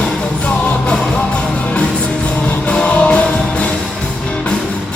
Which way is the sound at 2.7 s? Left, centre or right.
Left.